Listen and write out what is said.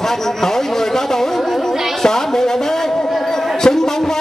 Thành hội người cao tuổi xã Mộ B xin thông qua.